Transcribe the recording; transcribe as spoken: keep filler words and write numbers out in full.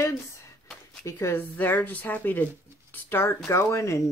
Because they're just happy to start going and